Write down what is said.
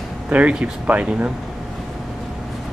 There he keeps biting him.